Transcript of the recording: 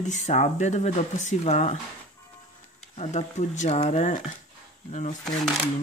Di sabbia dove dopo si va ad appoggiare la nostra levina.